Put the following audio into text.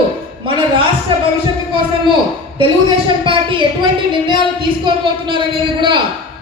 మన రాష్ట్ర భవిష్యత్తు కోసము తెలుగుదేశం పార్టీ ఎటువంటి నిర్ణయాలు తీసుకోబోతున్నారనేది కూడా.